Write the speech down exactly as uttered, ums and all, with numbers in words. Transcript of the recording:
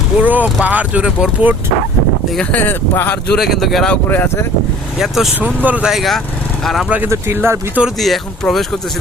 পুরো পাহাড় জুড়ে ভরপুর, এখানে পাহাড় জুড়ে কিন্তু ঘেরাও করে আছে। এত সুন্দর জায়গা। আর আমরা কিন্তু টিল্লার ভিতর দিয়ে এখন প্রবেশ করতেছি।